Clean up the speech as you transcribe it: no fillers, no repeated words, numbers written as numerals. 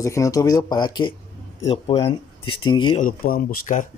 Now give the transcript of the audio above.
Dejen otro video para que lo puedan distinguir o lo puedan buscar.